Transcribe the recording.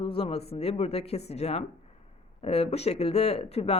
Uzamasın diye burada keseceğim. Bu şekilde tülbent.